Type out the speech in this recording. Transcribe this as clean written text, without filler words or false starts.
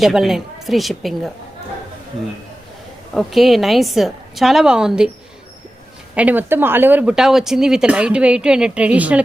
99 free shipping. Okay, nice, చాలా బాగుంది. And మొత్తం ఆల్ ఓవర్ బుటా వచ్చింది with light weight and traditional.